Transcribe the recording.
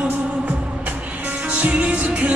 静か。